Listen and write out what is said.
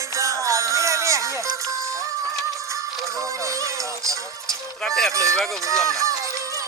রাতে রাত লইবা বুঝলাম না।